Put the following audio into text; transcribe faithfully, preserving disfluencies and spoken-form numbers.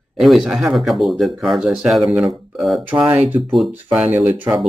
Anyways, I have a couple of dead cards. I said I'm gonna uh, try to put finally trouble.